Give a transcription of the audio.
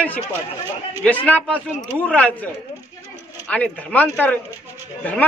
शिकवायचं, व्यसनापासून दूर राहायचं आणि धर्मांतर.